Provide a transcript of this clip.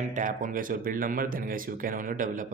Tap on guys your build number, then guys you can on your developer.